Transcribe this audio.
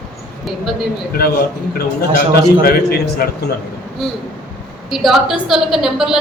ఇబ్బంది ఏం లేదు. ఇక్కడ ఉన్న doctors private clinics నడుపుతున్నారు మేడం. ఈ డాక్టర్స్ తాలూకా నెంబర్లు.